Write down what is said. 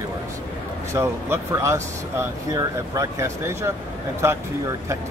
Viewers. So look for us here at BroadcastAsia and talk to your tech